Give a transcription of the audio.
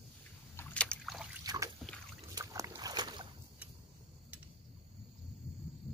(no speech)